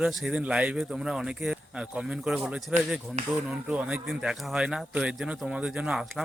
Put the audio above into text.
সেদিন লাইভে তোমরা অনেকে কমেন্ট করে বলেছিলে যে ঘন্টু নন্টু অনেকদিন দেখা হয় না, তো এর জন্য তোমাদের জন্য আসলাম।